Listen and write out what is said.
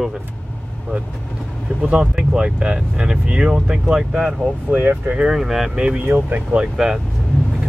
Moving. But people don't think like that. And if you don't think like that, hopefully after hearing that, maybe you'll think like that.